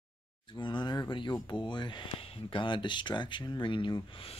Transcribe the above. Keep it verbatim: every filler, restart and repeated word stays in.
What's going on, everybody? Your boy, God Distraction, bringing you